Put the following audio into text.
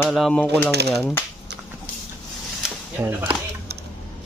Alaman ko lang yan. Yan.